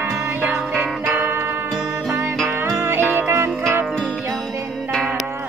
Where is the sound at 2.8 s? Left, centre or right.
Right.